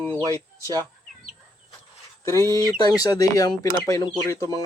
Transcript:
White siya. 3 times a day ang pinapainom ko rito, mga